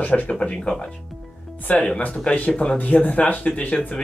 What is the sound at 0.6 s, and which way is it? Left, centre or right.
Speech, centre.